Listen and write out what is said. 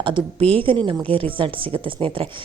ಅದು ಬೇಗನೆ ನಮಗೆ ರಿಸಲ್ಟ್ ಸಿಗುತ್ತೆ ಸ್ನೇಹಿತರೆ.